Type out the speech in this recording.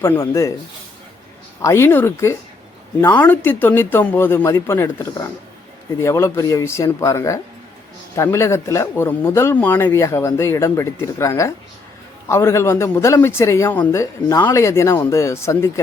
வந்து 500க்கு 499 மதிப்பெண் எடுத்திருக்கிறாங்க. இது எவ்வளோ பெரிய விஷயம்னு பாருங்கள். தமிழகத்தில் ஒரு முதல் மாணவியாக வந்து இடம் பிடித்திருக்கிறாங்க. அவர்கள் வந்து முதலமைச்சரையும் வந்து நாளைய தினம் வந்து சந்திக்க.